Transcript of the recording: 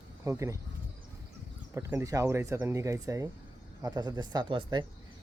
हो की नाही? पटकन दिवशी आवरायचं, आता निघायचं आहे. आता सध्या 7 वाजता आहे.